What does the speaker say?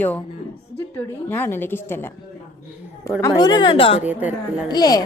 ഞാൻ ഇഷ്ടല്ല. ഇവിടെ മൈലാഞ്ചി ചെറിയ തിരക്കിലാണ്. ഇല്ലേ?